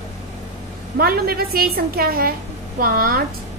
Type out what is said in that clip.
मान लो मेरे पास यही संख्या है 5।